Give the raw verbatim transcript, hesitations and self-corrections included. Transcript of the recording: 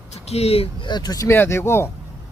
특히 조심해야 되고.